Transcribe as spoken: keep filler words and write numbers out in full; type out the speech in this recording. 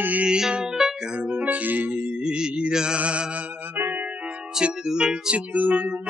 ကံခီရာချစ်သူချစ်သူ။